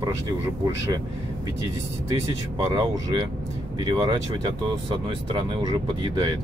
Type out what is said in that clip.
Прошли уже больше 50 тысяч, пора уже переворачивать, а то с одной стороны уже подъедает.